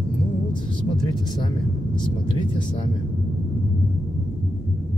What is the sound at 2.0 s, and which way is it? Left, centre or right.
Speech, centre.